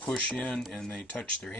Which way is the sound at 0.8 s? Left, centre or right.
Centre.